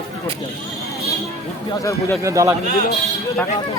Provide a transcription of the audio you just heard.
কি করতে হবে? ঘুরতে আসার পূজা কিনে ডালা কিনে দিল টাকা।